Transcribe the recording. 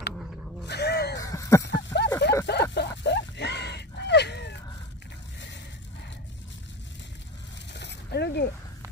알록이.